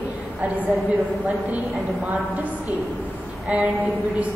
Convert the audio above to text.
A reservoir of mercury and a marked scale. And if we